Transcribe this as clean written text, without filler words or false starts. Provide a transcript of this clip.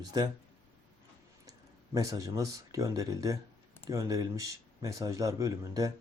Mesajımız gönderildi. Gönderilmiş mesajlar bölümünde.